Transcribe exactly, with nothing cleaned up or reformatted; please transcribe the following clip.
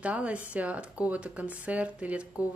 От какого-то концерта или от какого